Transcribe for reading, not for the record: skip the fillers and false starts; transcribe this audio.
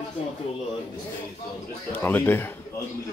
Going through a little ugly stage though. I let that.